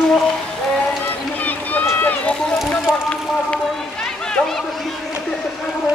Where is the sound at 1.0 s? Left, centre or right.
Left.